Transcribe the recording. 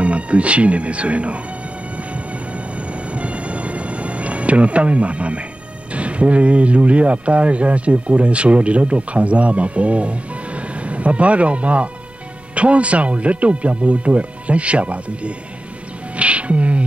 မှာသူရှိနေမယ်ဆိုရင်တော့ကျွန်တော်တတ်မိမှာမှန်မယ် ဒီလေလူလေးကကာယကံရှင်ကိုယ်တိုင်ဆိုတော့ဒီတော့ခံစားရမှာပေါ့။အဘတော်မှထွန်းဆောင်လက်တုပ်ပြန်ဖို့အတွက်လိုက်ရှာပါသေးတယ်။